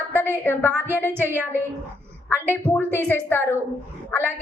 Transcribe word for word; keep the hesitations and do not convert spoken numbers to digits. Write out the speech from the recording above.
భర్తనే భార్యనే చేయాలి అంటే పూలు తీసేస్తారు. అలాగే.